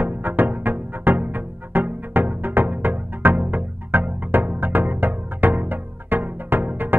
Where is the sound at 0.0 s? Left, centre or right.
Right.